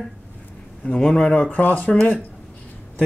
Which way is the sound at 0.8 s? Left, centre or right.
Centre.